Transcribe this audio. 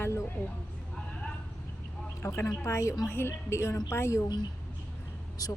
Og aw kanang payo mahil di ng payong. So.